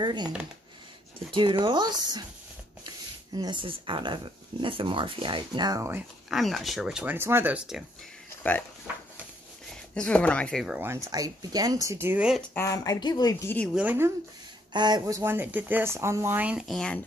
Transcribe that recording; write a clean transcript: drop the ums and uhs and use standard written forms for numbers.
And the doodles. And this is out of Mythomorphia. No, I'm not sure which one. It's one of those two. But this was one of my favorite ones. I began to do it. I do believe Dee Dee Willingham was one that did this online. And